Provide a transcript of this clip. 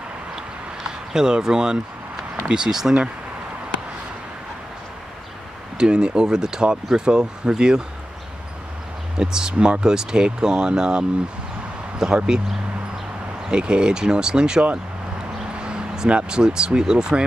Hello everyone, BC Slinger, doing the over-the-top Grifo review. It's Marco's take on the Harpy, aka Genoa Slingshot. It's an absolute sweet little frame.